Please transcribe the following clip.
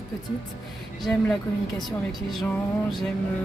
Petite. J'aime la communication avec les gens, j'aime.